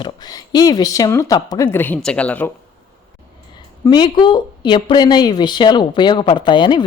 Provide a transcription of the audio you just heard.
ఈ విషయంను తప్పక గ్రహించగలరు. మీకు ఎప్పుడైనా ఈ విషయాలు ఉపయోగపడతాయని.